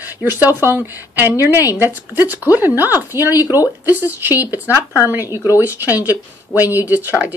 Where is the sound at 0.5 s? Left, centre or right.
Right.